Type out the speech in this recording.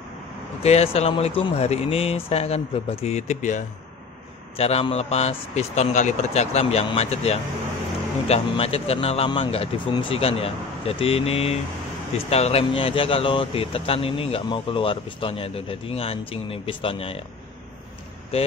Oke, assalamualaikum. Hari ini saya akan berbagi tip ya, cara melepas piston kaliper cakram yang macet ya. Ini udah macet karena lama nggak difungsikan ya. Jadi ini di setel remnya aja kalau ditekan ini nggak mau keluar pistonnya itu, jadi ngancing nih pistonnya ya. Oke,